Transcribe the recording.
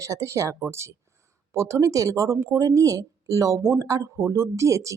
সাথে শেয়ার করছি। প্রথমে তেল গরম করে নিয়ে লবণ আর হলুদ দিয়ে।